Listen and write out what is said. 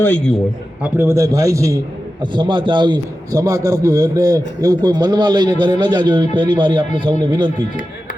ગયું હોય, આપણે બધા ભાઈ છીએ, આ ક્ષમા ચાવી ક્ષમા કરજો, એટલે એવું કોઈ મનમાં લઈને ઘરે ન જાજો, એવી પહેલી મારી આપને સૌને વિનંતી છે.